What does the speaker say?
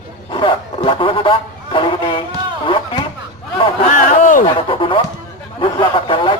Siap, lakukan sudah. Kali ini Yoki masih ada untuk Gunung, diselamatkan lagi.